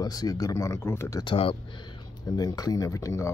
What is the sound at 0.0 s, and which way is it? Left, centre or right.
Speech, centre.